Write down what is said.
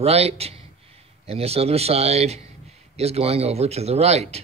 Right, and this other side is going over to the right.